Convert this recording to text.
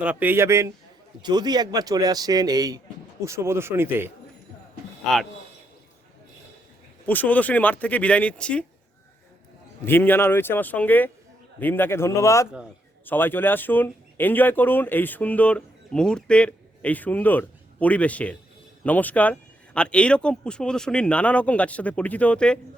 আপনারা পেয়ে যাবেন যদি একবার চলে আসেন এই পুষ্প প্রদর্শনীতে। আর পুষ্প প্রদর্শনী মাঠ থেকে বিদায় নিচ্ছি। ভীম জানা রয়েছে আমার সঙ্গে, ভীমদাকে ধন্যবাদ। সবাই চলে আসুন, এনজয় করুন এই সুন্দর মুহূর্তের, এই সুন্দর পরিবেশের। নমস্কার। আর এই রকম পুষ্প প্রদর্শনীর নানা রকম গাছের সাথে পরিচিত হতে।